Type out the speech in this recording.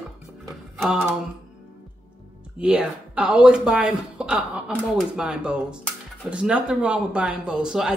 Yeah, I always buy, I'm always buying bowls, but there's nothing wrong with buying bowls. So I